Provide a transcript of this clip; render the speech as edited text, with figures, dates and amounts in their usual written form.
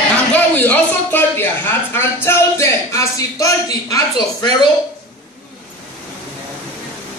And God will also touch their hearts and tell them, as He touched the heart of Pharaoh.